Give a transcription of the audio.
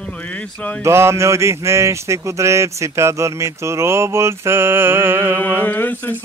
Doamne, odihnește cu drepții pe adormitul robul Tău.